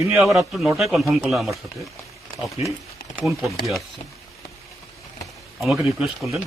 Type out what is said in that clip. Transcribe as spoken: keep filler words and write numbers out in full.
তিনি আবার রাত্র নটায় কনফার্ম করলেন আমার সাথে, আপনি কোন পথ দিয়ে আসছেন। আমাকে রিকোয়েস্ট করলেন।